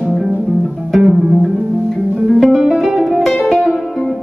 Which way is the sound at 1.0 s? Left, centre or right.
Centre.